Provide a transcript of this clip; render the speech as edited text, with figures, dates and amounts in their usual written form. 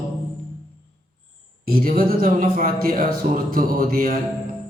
20 തവണ ഫാത്തിഹ സൂറത്ത് ഓതിയാൽ.